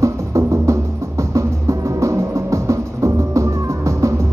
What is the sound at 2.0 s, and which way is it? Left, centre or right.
Music, right.